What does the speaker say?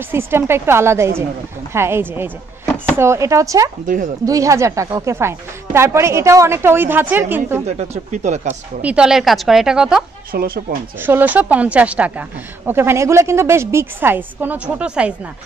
সিস্টেমটা একটু আলাদা, এই যে, হ্যাঁ, এই যে, এই যে। সো এটা হচ্ছে 2000 টাকা। Okay fine. তারপরে এটাও অনেকটা ওই ধাঁচের, কিন্তু এটা হচ্ছে পিতলের কাজ করা। পিতলের কাজ করা। এটা কত? 1650। 1650 টাকা। Okay fine. এগুলো কিন্তু বেশ বিগ সাইজ, কোনো ছোট সাইজ না।